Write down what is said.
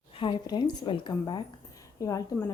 Hi friends, welcome back. ఇవాళ మన